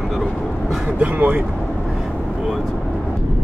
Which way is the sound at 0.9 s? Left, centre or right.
Right.